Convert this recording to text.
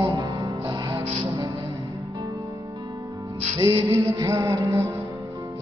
A hot summer night, and Sadie look hard enough.